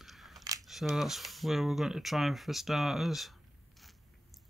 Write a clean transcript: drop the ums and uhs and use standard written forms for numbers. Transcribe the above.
So that's where we're going to try for starters.